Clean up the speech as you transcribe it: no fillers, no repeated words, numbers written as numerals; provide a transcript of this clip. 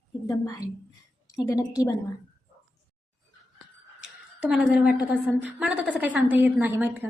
एकदम भारी. एकदा नक्की बनवा. तुम्हाला जर वाटत असेल, मला तर तसं काही सांगता येत नाही, माहीत का.